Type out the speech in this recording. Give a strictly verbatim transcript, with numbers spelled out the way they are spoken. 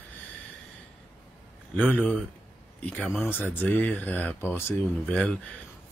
Là, là, il commence à dire, à passer aux nouvelles.